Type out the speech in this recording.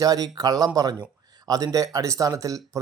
കള്ളം പറഞ്ഞു. അതിന്റെ അടിസ്ഥാനത്തിൽ.